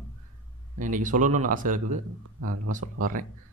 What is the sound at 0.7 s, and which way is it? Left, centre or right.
A man's voice, right.